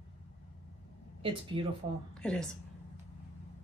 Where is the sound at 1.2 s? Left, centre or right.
Centre.